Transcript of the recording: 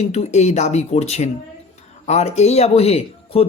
কিন্তু এই দাবি করছেন। আর এই আবহে খোদ